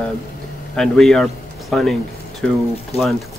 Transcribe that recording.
And we are planning to plant.